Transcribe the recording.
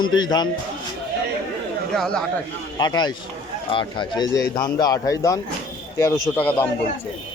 29 ধান। 28 28। এই যে এই ধানটা 28 ধান, 1300 টাকা দাম বলছে।